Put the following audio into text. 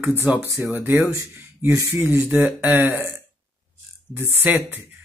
Que desobedeceu a Deus, e os filhos de Sete.